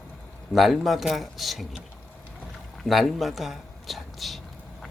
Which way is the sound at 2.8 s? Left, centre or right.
Centre.